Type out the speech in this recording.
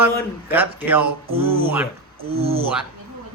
น กัดแข้วกวดกวด